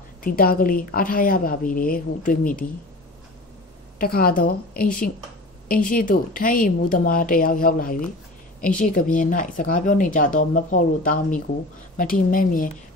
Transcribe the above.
ဒီသားကလေးအားထားရပါပေတယ်ဟုတွေးမိသည်။တခါတော့အိမ်ရှိသို့ထန်းရည်မိုးသမားတယောက်ရောက်လာ၍အိမ်ရှိကပြင်၌စကားပြောနေကြသောမဖော့တို့သားအမိကိုမထီမဲ့မြင်။